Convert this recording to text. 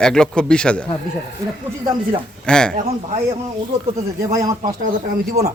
1,20,000। হ্যাঁ, 20,000। এটা 25 দাম দিছিলাম। এখন ভাই এখন অনুরোধ করতেছে যে ভাই আমার 5 হাজার টাকা আমি দিব না।